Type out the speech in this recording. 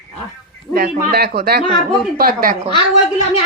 দেখো দেখো দেখো, উৎপাত দেখো। আর ওইগুলো আমি।